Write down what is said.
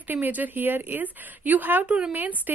Measure here is you have to remain